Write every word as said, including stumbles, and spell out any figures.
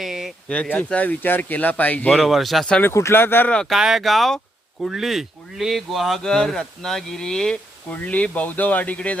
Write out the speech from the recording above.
याची- याचा विचार केला पाहिजे. बरोबर. शासनाने कुठला तर काय गाव कुडली? कुडली गुहागर रत्नागिरी, कुडली बौद्धवाडीकडे.